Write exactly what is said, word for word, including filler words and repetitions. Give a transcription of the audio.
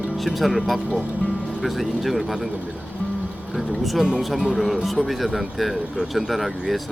심사를 받고 그래서 인증을 받은 겁니다. 그래서 우수한 농산물을 소비자들한테 그 전달하기 위해서.